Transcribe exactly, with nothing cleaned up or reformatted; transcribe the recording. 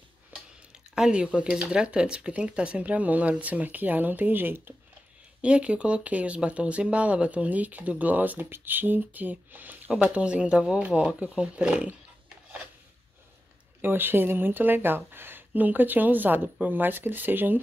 Ali eu coloquei os hidratantes, porque tem que estar sempre à mão na hora de se maquiar, não tem jeito. E aqui eu coloquei os batons em bala, batom líquido, gloss, lip tint, o batonzinho da vovó que eu comprei. Eu achei ele muito legal. Nunca tinha usado, por mais que ele seja.